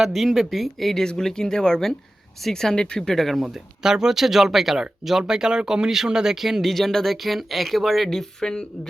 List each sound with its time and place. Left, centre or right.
0.0 s speech: centre
3.2 s speech: centre
3.4 s speech: centre